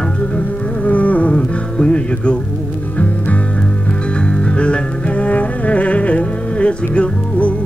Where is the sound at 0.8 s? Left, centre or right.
Left.